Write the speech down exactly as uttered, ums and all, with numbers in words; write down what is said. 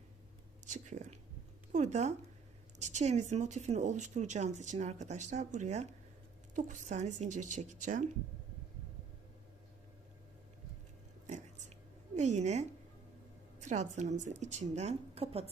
Çıkıyorum. Burada çiçeğimizin motifini oluşturacağımız için arkadaşlar buraya dokuz tane zincir çekeceğim. Evet. Ve yine trabzanımızın içinden kapat.